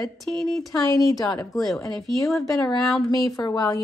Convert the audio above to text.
A teeny tiny dot of glue. And if you have been around me for a while, you